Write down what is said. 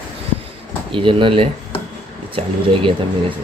ये जो नल है ये चालू रह गया था मेरे से।